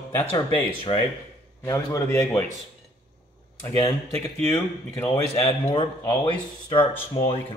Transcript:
That's our base, right? Now we go to the egg whites. Again, take a few. You can always add more. Always start small. You can